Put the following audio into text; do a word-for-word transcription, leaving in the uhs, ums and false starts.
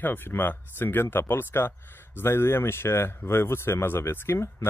Firma Syngenta Polska. Znajdujemy się w województwie mazowieckim. Na